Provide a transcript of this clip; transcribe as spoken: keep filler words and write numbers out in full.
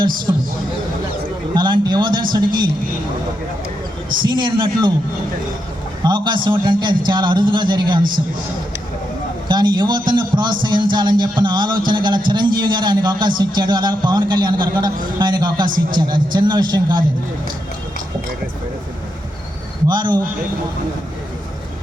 దర్శకుడు. అలాంటి యువ దర్శకుడికి సీనియర్ నటులు అవకాశం ఏంటంటే అది చాలా అరుదుగా జరిగే అంశం. కానీ యువతను ప్రోత్సహించాలని చెప్పిన ఆలోచన గల చిరంజీవి గారు ఆయనకు అవకాశం ఇచ్చాడు. అలాగే పవన్ కళ్యాణ్ గారు కూడా ఆయనకు అవకాశం ఇచ్చారు. అది చిన్న విషయం కాదు అది. వారు.